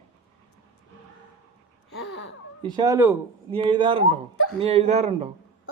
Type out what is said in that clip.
ഇഷാലു, നീ എഴുതാറുണ്ടോ? നീ എഴുതാറുണ്ടോ?